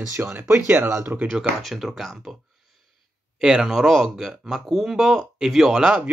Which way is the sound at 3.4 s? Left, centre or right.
Centre.